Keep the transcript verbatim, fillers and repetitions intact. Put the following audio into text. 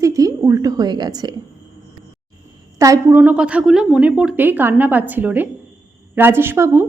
উল্টো হয়ে গেছে। তাই পুরনো কথাগুলো মনে পড়তেই কান্না পাচ্ছিল রে। রাজেশবাবু।